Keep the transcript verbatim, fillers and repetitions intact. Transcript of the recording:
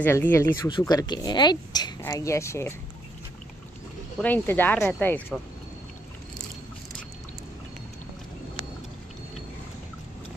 जल्दी जल्दी सूसू करके आ गया शेर। पूरा इंतजार रहता है इसको।